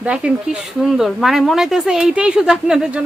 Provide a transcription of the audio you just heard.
দেখেন কি সুন্দর, মানে মনে হইতেছে এইটাই শুধু আপনাদের জন্য।